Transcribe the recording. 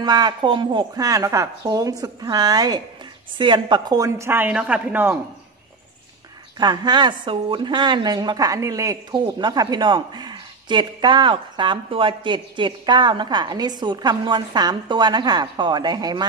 วาคม 65 เนาะค่ะ โค้งสุดท้ายเซียนประโคนชัยเนาะค่ะพี่น้อง ค่ะ 50 51 เนาะค่ะ อันนี้เลขธูปเนาะค่ะพี่น้อง 79 สามตัว 779 นะคะ อันนี้สูตรคำนวณสามตัวนะคะ พ่อได้ให้มา